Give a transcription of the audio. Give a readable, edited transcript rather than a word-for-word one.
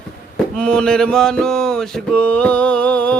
মনের মানুষ গো।